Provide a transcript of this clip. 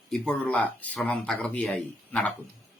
ഇപ്പോഴുള്ള ശ്രമം തകൃതിയായി നടക്കുന്നു.